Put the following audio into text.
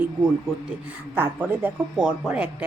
গোল করতে। তারপরে দেখো পরপর একটা।